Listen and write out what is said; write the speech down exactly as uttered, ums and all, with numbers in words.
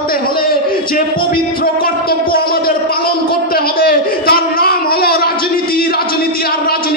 হলে যে পবিত্র কর্তব্য আমাদের পালন করতে হবে তার নাম হলো রাজনীতি, রাজনীতি আর রাজনীতি।